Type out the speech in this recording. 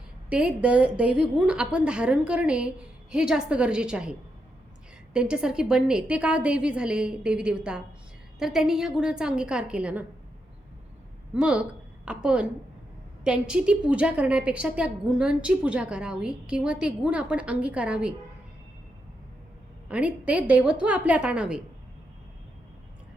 ते दैवी गुण आपण धारण करणे हे जास्त गरजेचे आहे. त्यांच्यासारखी बनणे. ते का दैवी झाले, देवी देवता? तर त्यांनी ह्या गुणाचा अंगीकार केला ना. मग आपण त्यांची ती पूजा करण्यापेक्षा त्या गुणांची पूजा करावी किंवा ते गुण आपण अंगीकारावे आणि ते दैवत्व आपल्यात आणावे.